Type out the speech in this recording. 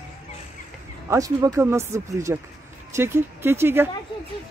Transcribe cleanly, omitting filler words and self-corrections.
Aç bir bakalım nasıl zıplayacak. Çekil. Keçi gel.